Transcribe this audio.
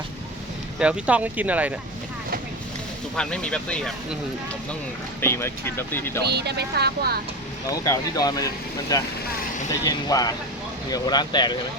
เดี๋ยวพี่ต้องกินอะไรเนี่ย สุพรรณไม่มีเป๊ปซี่ครับ อืม ผมต้องตีมากินเป๊ปซี่ที่ดอน มีแต่ไม่ทราบว่า เราก็กล่าวที่ดอนมันจะเย็นกว่าเหงื่อหัวร้านแตกเลยใช่ไหม